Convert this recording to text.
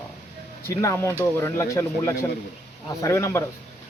చిన్న అమౌంట్ ఒక 2 లక్షలు 3 లక్షలు, సర్వే నంబర్.